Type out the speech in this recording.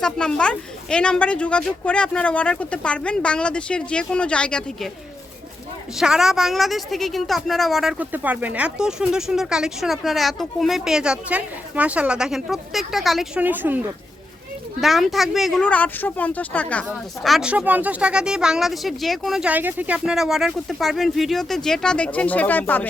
Number, এই নাম্বারে যোগাযোগ করে আপনারা অর্ডার করতে পারবেন বাংলাদেশের যে কোনো জায়গা থেকে, সারা বাংলাদেশ থেকে কিন্তু আপনারা অর্ডার করতে পারবেন। এত সুন্দর সুন্দর কালেকশন আপনারা এত কমে পেয়ে যাচ্ছেন মাশাআল্লাহ। দেখেন প্রত্যেকটা কালেকশনই সুন্দর। দাম থাকবে এগুলোর 850 টাকা। 850 টাকা দিয়ে বাংলাদেশের যে কোনো জায়গা থেকে আপনারা অর্ডার করতে পারবেন। ভিডিওতে যেটা দেখছেন সেটাই পাবেন।